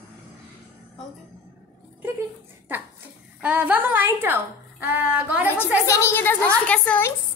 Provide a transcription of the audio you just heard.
Cri, cri. Tá. Vamos lá, então. Agora vocês vão... O sininho das notificações.